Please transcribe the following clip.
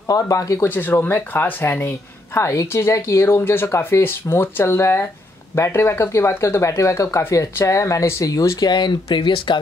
और बाकी कुछ इस रोम में खास है नहीं। हाँ, एक चीज़ है कि ये रोम जो है काफ़ी स्मूथ चल रहा है। बैटरी बैकअप की बात करें तो बैटरी बैकअप काफ़ी अच्छा है, मैंने इसे यूज़ किया है इन प्रीवियस।